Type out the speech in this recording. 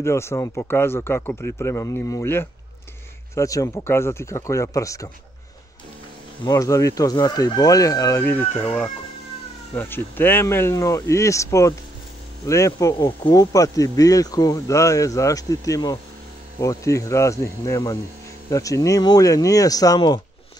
Video sam vam pokazao kako pripremam nim ulje. Sad ću vam pokazati kako ja prskam. Možda vi to znate i bolje, ali vidite ovako. Znači, temeljno ispod lepo okupati biljku da je zaštitimo od tih raznih nemani. Znači, nim ulje nije samo